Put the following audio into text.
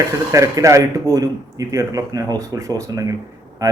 തിരക്കിലായിട്ട് പോലും ഈ തിയേറ്ററിലൊക്കെ ഇങ്ങനെ house full shows ഉണ്ടെങ്കിൽ.